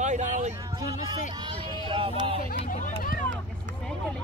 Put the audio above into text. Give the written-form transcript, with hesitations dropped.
Yo no sé bien qué pasó, lo que sí sé es que le